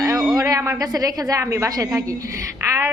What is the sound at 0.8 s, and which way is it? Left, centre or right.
Speech, right.